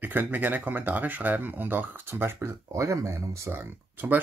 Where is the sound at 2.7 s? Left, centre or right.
Right.